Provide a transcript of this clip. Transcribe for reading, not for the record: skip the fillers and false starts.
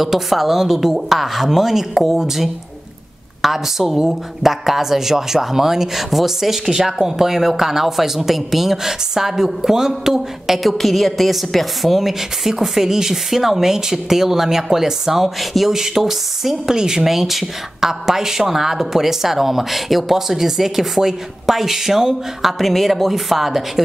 Eu tô falando do Armani Code Absolu da casa Giorgio Armani. Vocês que já acompanham meu canal faz um tempinho, sabem o quanto é que eu queria ter esse perfume. Fico feliz de finalmente tê-lo na minha coleção e eu estou simplesmente apaixonado por esse aroma. Eu posso dizer que foi paixão à primeira borrifada. Eu